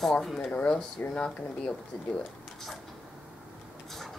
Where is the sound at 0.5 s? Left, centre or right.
Left.